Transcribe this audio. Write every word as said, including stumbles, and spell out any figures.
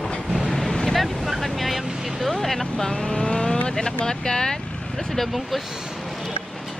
Kita habis makan mie ayam di situ, enak banget, enak banget kan? Terus udah bungkus.